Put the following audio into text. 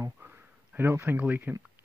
I don't think Lincoln.